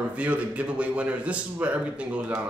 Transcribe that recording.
Reveal the giveaway winners. This is where everything goes down.